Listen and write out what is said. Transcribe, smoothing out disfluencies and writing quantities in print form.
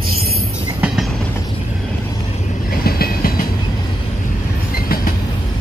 (no speech)